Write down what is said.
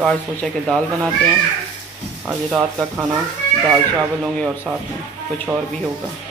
तो आज सोचा कि दाल बनाते हैं। आज रात का खाना दाल चावल होंगे और साथ में कुछ और भी होगा।